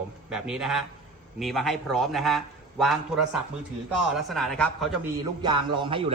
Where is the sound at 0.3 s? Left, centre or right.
Centre.